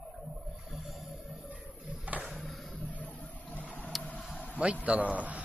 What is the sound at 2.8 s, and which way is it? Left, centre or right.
Vehicle, left.